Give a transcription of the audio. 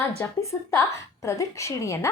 ಜಪಿಸುತ್ತಾ ಪ್ರದಕ್ಷಿಣೆಯನ್ನ.